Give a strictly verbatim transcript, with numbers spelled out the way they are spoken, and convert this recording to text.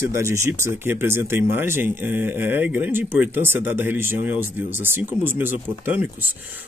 Sociedade egípcia, que representa a imagem, é, é grande importância dada à religião e aos deuses. Assim como os mesopotâmicos,